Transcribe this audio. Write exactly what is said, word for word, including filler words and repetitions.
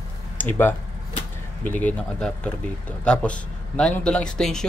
Iba. Bili kayo ng adapter dito. Tapos, unahin mo dalang extension.